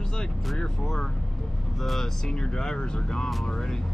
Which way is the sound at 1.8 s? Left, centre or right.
Centre.